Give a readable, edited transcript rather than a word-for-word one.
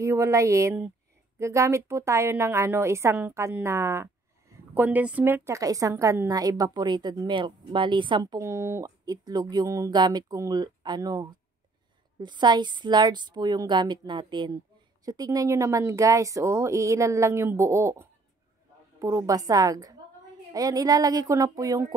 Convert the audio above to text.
Hiwalayin. Gagamit po tayo ng isang can na condensed milk tsaka isang can na evaporated milk. Bali, 10 itlog yung gamit kong size large po yung gamit natin. So, tingnan nyo naman guys, oh, iilan lang yung buo. Puro basag. Ayan, ilalagay ko na po yung